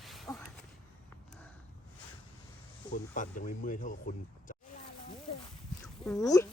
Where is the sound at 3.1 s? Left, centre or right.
Left.